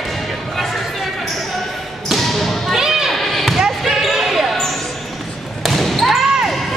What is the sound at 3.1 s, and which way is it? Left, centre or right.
Basketball bounce, centre.